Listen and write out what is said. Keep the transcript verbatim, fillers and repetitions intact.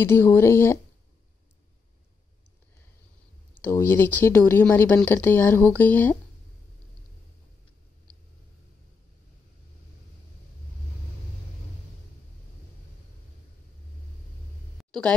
सीधी हो रही है। तो ये देखिए डोरी हमारी बनकर तैयार हो गई है। तो गाइस।